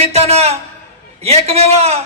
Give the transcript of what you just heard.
निमित्तानं एकमेव.